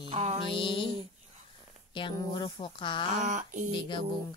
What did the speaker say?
Ini yang huruf vokal digabungkan.